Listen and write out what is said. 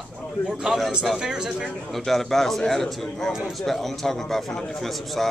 More confidence than fair? Is that fair? No doubt about it. It's the attitude, man. I'm talking about from the defensive side.